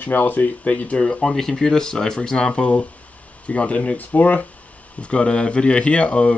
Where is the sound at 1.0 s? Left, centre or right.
Centre.